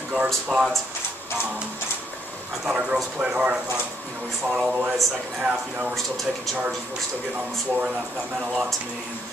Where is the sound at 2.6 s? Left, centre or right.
Centre.